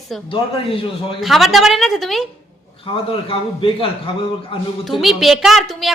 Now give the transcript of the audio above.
দরকারি জিনিস সবাইকে। খাবার দাবার এনেছো তুমি? খাওয়া দাওয়ার কাকু বেকার খাবার দাবার আনবে কোত্থেকে? তুমি বেকার, তুমি।